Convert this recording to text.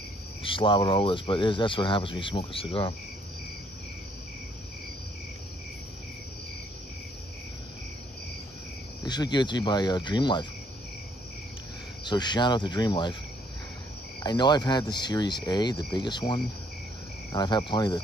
Slobbering all this, but that's what happens when you smoke a cigar. This would give it to me by Dreamlife. So shout out to Dream Life. I know I've had the Series A, the biggest one, and I've had plenty of the